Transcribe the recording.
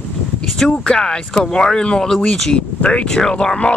These two guys called Wario and Waluigi, they killed our mother.